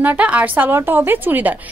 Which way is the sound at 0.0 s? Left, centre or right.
Centre.